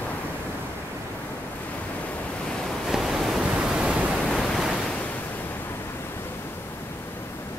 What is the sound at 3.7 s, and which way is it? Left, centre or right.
Pink noise, centre.